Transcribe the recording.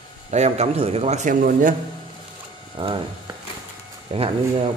Đây em cắm thử cho các bác xem luôn nhé. Chẳng hạn như.